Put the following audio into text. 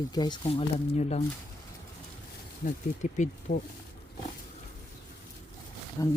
Guys, kung alam nyo lang, nagtitipid po ang